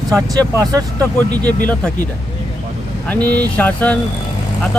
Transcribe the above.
765 कोटीचे बिलं थकीत आहे आणि शासन आता.